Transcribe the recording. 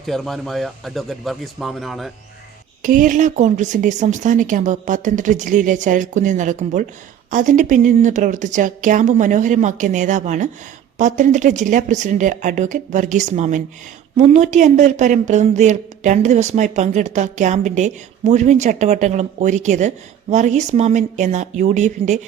ചെയർമാനുമായ അഡ്വക്കേറ്റ് വർഗീസ് മാമനാണ്. കേരള കോൺഗ്രസിന്റെ സംസ്ഥാന ക്യാമ്പ് പത്തനംതിട്ട ജില്ലയിലെ ചരൽക്കുന്നിൽ നടക്കുമ്പോൾ അതിന്റെ പിന്നിൽ നിന്ന് പ്രവർത്തിച്ച ക്യാമ്പ് മനോഹരമാക്കിയ നേതാവാണ് പത്തനംതിട്ട ജില്ലാ പ്രസിഡന്റ് അഡ്വക്കേറ്റ് വർഗീസ് മാമൻ. 350-ൽ പരം പ്രതിനിധികൾ 2 ദിവസമായി പങ്കെടുത്ത ക്യാമ്പിന്റെ മുഴുവൻ ചട്ടവട്ടങ്ങളും ഒരുക്കിയത് വർഗീസ് മാമൻ എന്ന UDFന്റെ.